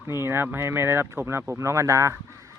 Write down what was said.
นี่นะครับให้แม่ได้รับชมนะครับผมน้องอันดา